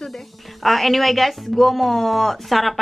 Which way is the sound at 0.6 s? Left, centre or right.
Centre.